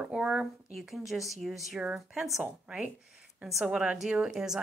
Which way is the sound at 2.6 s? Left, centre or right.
Centre.